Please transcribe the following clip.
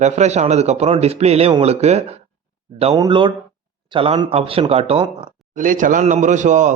Refresh ஆனதுக்கப்புறம் டிஸ்பிளேலே உங்களுக்கு download challan option காட்டும். அதிலே சலான் நம்பரும் ஷோ.